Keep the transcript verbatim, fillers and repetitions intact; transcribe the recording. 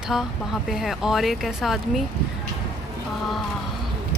था, वहाँ पे है और एक ऐसा आदमी। आ,